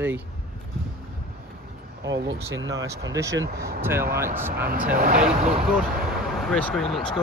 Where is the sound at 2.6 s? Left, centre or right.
Centre.